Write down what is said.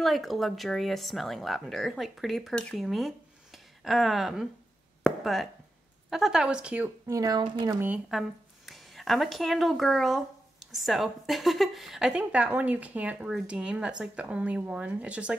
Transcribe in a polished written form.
Like luxurious smelling lavender, like pretty perfumey. But I thought that was cute, you know me, I'm a candle girl. So I think that one you can't redeem. That's like the only one. It's just like